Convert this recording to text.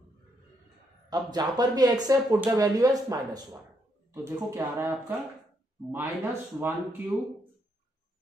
अब जहां पर भी x है, put the value as -1। तो देखो क्या आ रहा है आपका, -1 cube।